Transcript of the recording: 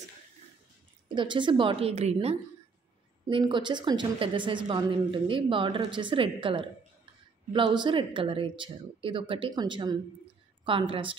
ఇది వచ్చేసి bottle green. దీనికి వచ్చేసి కొంచెం పెద్ద సైజ్ బాగుంది ఉంటుంది. బార్డర్ వచ్చేసి red colour, blouse red colour ఇచ్చారు. ఇది ఒకటి కొంచెం కాంట్రాస్ట్.